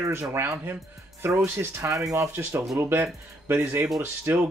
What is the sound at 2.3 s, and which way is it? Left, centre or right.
Speech, right.